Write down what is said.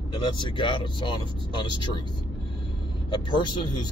And that's the God's honest truth. A person who's